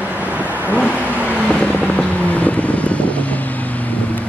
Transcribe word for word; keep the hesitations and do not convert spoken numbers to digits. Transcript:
(no speech)